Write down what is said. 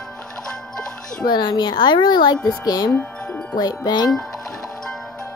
But, yeah, I really like this game. Wait, bang.